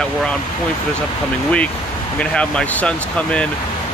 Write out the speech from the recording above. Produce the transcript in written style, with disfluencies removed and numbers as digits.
We're on point for this upcoming week. I'm gonna have my sons come in.